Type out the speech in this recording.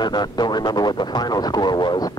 I don't remember what the final score was.